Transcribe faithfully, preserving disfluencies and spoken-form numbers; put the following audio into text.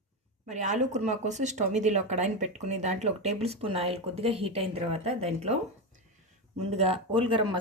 మరి ఆలూ కుర్మా కోసం స్టవ్ మీద ఇలా కడాయిని పెట్టుకుని దాంట్లో ఒక table spoon oil కొద్దిగా హీట్ అయిన తర్వాత దాంట్లో ముందుగా ఓల్ గరం.